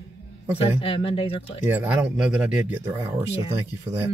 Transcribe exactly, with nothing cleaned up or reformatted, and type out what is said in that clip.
Okay. Uh, Mondays are closed. Yeah, I don't know that I did get their hours, so Yeah. thank you for that.